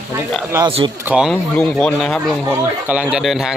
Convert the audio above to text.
บรรยากาศล่าสุดของลุงพลนะครับลุงพลกำลังจะเดินทาง